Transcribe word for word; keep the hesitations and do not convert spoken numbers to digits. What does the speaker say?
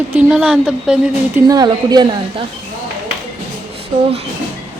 ತಿನ್ನೋಣ ಅಂತ ಬಂದಿದ್ದೀವಿ, ತಿನ್ನೋಣಲ್ಲ, ಕುಡಿಯೋಣ ಅಂತ. ಸೊ.